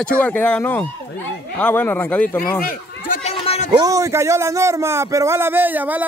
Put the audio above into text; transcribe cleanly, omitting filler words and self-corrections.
Chugar que ya ganó. Ah, bueno, arrancadito, ¿no? Yo tengo mano. Uy, cayó la Norma, pero va la bella, va la